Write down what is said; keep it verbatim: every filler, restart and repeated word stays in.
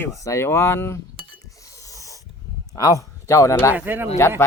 ใส่อ่อน เอาเจ้านั่นละจัดไป.